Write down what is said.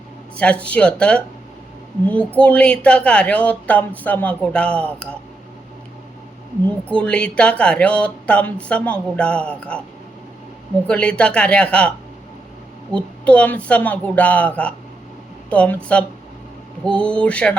Shashwat മുകുളിതകരോത്തംസമകുടാഹ. മുകുളിതകരോത്തംസമകുടാഹ. മുകുളിതകരഹ ഉത്വംസമകുടാഹ. ഉത്വംസം ഭൂഷണ.